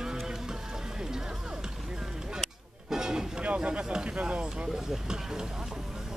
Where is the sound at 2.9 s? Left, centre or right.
Centre.